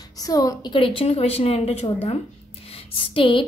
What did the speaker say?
So ఇక్కడ ఇచ్చిన question ఏంటో చూద్దాం. స్టేట్.